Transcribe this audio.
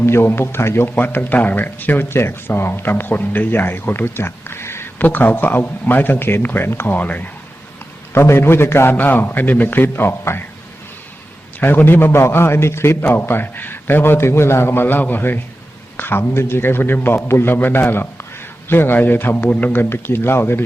โยมพวกทายกวัดต่างๆเนี่ยเที่ยวแจกซองตามคนใหญ่ๆคนรู้จัก พวกเขาก็เอาไม้กางเขนแขวนคอเลย พอเห็นผู้จัดการอ้าวไอ้นี่มันคริสออกไป ชายคนนี้มาบอกอ้าวไอ้นี่คริสออกไปแล้วพอถึงเวลาก็มาเล่าก็เฮ้ย ขำจริงๆไอ้คนนี้บอกบุญเราไม่ได้หรอก เรื่องอะไรจะทำบุญเอาเงินไปกินเหล้าจะดี